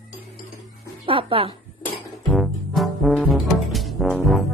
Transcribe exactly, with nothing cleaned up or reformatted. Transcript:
Papa.